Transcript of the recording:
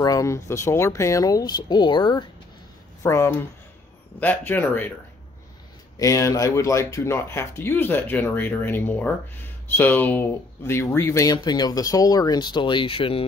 From the solar panels or from that generator. And I would like to not have to use that generator anymore. So the revamping of the solar installation